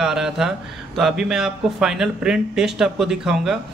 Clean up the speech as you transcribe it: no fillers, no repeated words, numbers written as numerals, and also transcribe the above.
आ रहा था। तो अभी मैं आपको final print test आपको दिखाऊंगा।